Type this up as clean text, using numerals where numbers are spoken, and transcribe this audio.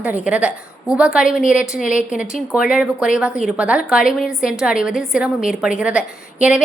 வந்தடைகிறது. உப கழிவு நீரேற்ற நிலைய கிணற்றின் கொள்ளளவு குறைவாக இருப்பதால் கழிவுநீர் சென்று அடைவதில் சிரமம் ஏற்படுகிறது. எனவே